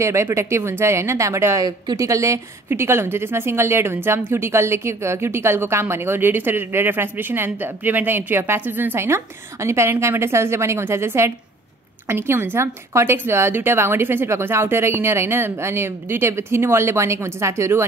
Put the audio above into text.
Layer भए protective हुन्छ, होइन? त्यहाँबाट क्युटिकल हुन्छ, त्यसमा सिङ्गल लेयर हुन्छ। क्युटिकलले के, क्युटिकलको काम भनेको reduce the rate of transpiration and prevent the entry of pathogens, होइन? अनि प्यारेन्काइमेटल सेल्सले बनेको हुन्छ, as said. अनि के हुन्छ, कर्टेक्स दुईवटा भागमा डिफ्रेन्सिएट भएको हुन्छ, आउटर र इनर, होइन? अनि दुइटै थिन वालले बनेको हुन्छ साथीहरू।